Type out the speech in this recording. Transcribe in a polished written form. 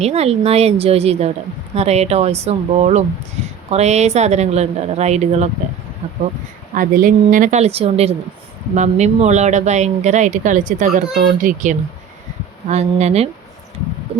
നന്നായി എൻജോയ് ചെയ്തു അവിടെ. നിറയെ ടോയ്സും ബോളും കുറേ സാധനങ്ങളുണ്ട് അവിടെ, റൈഡുകളൊക്കെ. അപ്പോൾ അതിലിങ്ങനെ കളിച്ചുകൊണ്ടിരുന്നു. മമ്മിയും മോളും അവിടെ ഭയങ്കരമായിട്ട് കളിച്ച് തകർത്തുകൊണ്ടിരിക്കുകയാണ്. അങ്ങനെ.